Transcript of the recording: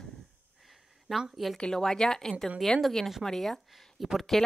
¿no? Y el que lo vaya entendiendo quién es María y por qué.